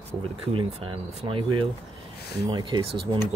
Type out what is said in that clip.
over the cooling fan and the flywheel. In my case, there's one